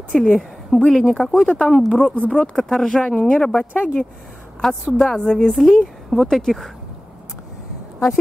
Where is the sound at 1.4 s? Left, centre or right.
Left.